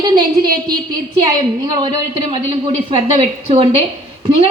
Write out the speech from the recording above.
ഇത് നെഞ്ചിലേറ്റി തീർച്ചയായും നിങ്ങൾ ഓരോരുത്തരും അതിലും കൂടി ശ്രദ്ധ വെച്ചുകൊണ്ട് നിങ്ങൾ.